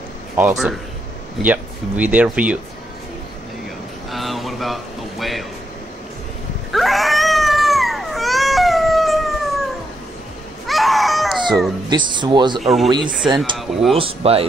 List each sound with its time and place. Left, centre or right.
0.4 s speech: centre
4.1 s a sound: centre
5.2 s speech: centre
6.7 s cat: centre
10.7 s crying: centre
11.9 s speech: centre
12.5 s speech: centre
13.9 s speech: right